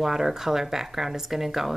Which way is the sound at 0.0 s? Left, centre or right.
Centre.